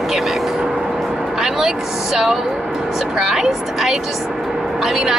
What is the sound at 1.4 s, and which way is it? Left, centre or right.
Speech, centre.